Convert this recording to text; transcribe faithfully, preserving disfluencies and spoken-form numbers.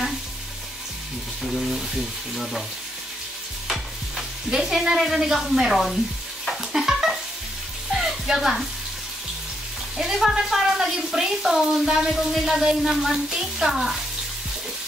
Tapos lagyan mo ng asin sa ibabaw. Guys, ay naririnig akong meron. Joke lang. Eh, di bakit parang naging prito? Ang dami kong nilagay ng mantika.